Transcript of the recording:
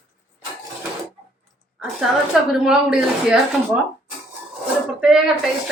ആ ചതച്ച കുരുമുളക് കൂടി ഇതിൽ ചേർക്കുമ്പോൾ ഒരു പ്രത്യേക ടേസ്റ്റ്.